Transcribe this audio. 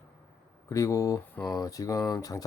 그리고 지금 장착.